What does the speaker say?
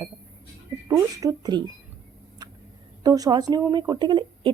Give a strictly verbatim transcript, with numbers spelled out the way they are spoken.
Two two three. তো সহজ নিয়মে করতে গেলে।